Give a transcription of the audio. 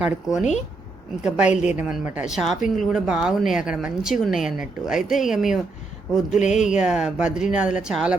కడుక్కొని ఇంకా బయలుదేరినాం అనమాట. షాపింగ్లు కూడా బాగున్నాయి అక్కడ, మంచిగా ఉన్నాయి అన్నట్టు. అయితే ఇక మేము వద్దులే, ఇక బద్రీనాథ్లో చాలా.